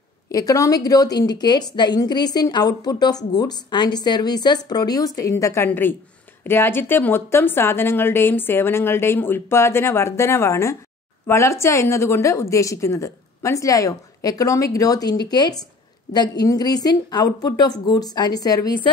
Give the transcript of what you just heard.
Economic growth indicates the increase in output of goods and services produced in the country. രാജ്യത്തെ മൊത്തം സാധനങ്ങളുടെയും സേവനങ്ങളുടെയും ഉൽപാദന വർധനവാണ് വളർച്ച എന്നതുകൊണ്ട് ഉദ്ദേശിക്കുന്നത്. മനസ്സിലായോ? Economic growth indicates the increase in output of goods and services.